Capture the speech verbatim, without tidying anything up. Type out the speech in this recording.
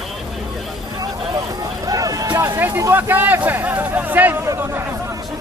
Senti V H F! Senti!